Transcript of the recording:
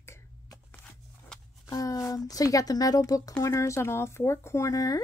So you got the metal book corners on all four corners.